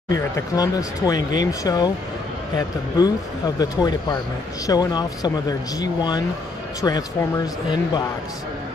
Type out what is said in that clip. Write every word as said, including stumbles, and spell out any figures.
Here at the Columbus Toy and Game Show at the booth of the toy department, showing off some of their G one Transformers in box.